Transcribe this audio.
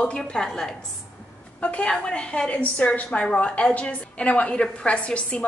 Both your pant legs. Okay, I went ahead and serged my raw edges, and I want you to press your seam